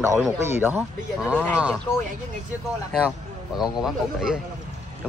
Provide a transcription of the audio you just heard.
Đội một cái gì đó. Thấy không? Bà con cô bác coi kỹ đi.